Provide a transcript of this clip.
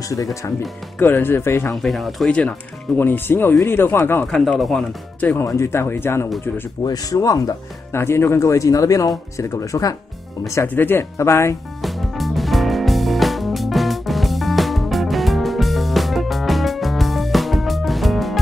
式的一个产品，个人是非常非常的推荐啊。如果你行有余力的话，刚好看到的话呢，这款玩具带回家呢，我觉得是不会失望的。那今天就跟各位进行到这边喽，谢谢各位的收看，我们下期再见，拜拜。